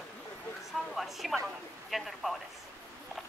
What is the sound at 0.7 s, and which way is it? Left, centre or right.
A woman's voice, centre.